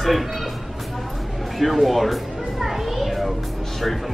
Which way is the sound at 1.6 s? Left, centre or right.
Centre.